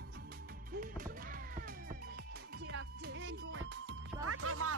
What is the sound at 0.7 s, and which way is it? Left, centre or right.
Music, right.